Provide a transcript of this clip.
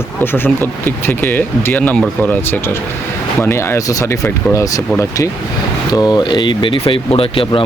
প্রশাসন কর্তৃক থেকে ডিআর নাম্বার করা আছে এটার, মানে আইএসও সার্টিফাইড করা আছে প্রোডাক্টটি। তো এই ভেরিফাই প্রোডাক্টটি আপনারা।